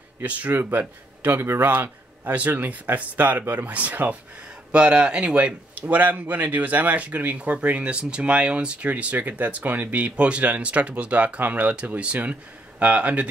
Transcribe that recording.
you're screwed. But don't get me wrong, I've thought about it myself. But anyway, what I'm going to do is I'm actually going to be incorporating this into my own security circuit that's going to be posted on Instructables.com relatively soon, under